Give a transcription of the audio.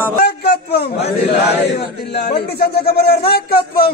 నాయకత్వం, బండి సంజయ్ కుమార్ గారి నాయకత్వం.